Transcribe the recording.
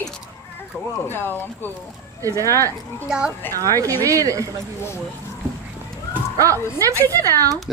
Come on. No, I'm cool. Is it hot? No. All right, keep eating it. Oh, Nipsey, get down.